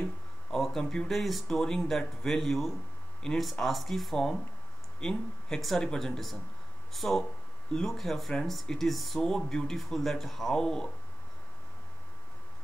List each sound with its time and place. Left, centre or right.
0.6 s speech: centre